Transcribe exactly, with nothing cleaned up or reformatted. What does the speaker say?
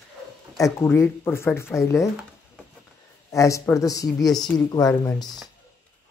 Accurate perfect file है as per the C B S E requirements.